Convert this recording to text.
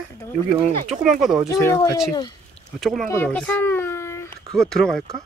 여기 조그만 거 넣어주세요. 같이. 조그만 거 넣어주세요. 선물. 그거 들어갈까?